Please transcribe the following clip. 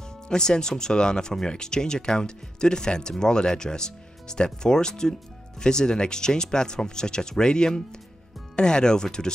and send some Solana from your exchange account to the Phantom wallet address. Step 4 is to visit an exchange platform such as Raydium and head over to the